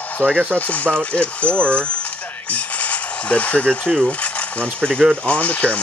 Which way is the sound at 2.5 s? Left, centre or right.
Left.